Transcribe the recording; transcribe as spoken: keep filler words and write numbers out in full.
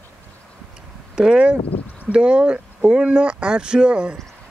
tres, dos, uno, acción.